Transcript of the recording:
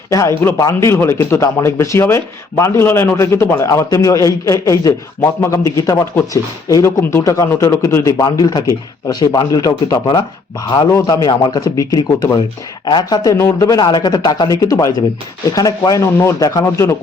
হ্যাঁ, এগুলো বান্ডিল হলে কিন্তু দাম অনেক বেশি হবে, বান্ডিল হলে নোটের কিন্তু বলে। আবার তেমনি এই যে মহাত্মা গান্ধী গীতা পাঠ করছে, এইরকম 2 টাকা নোটেরও কিন্তু যদি বান্ডিল থাকে তাহলে সেই বান্ডিলটাও কিন্তু আপনারা ভালো দামে আমার কাছে বিক্রি করতে পারবেন। এক হাতে নোট দেবেন আর এক হাতে টাকা নিয়ে কিন্তু বাড়ি যাবেন। এখানে কয়েন ও নোট দেখানোর জন্য।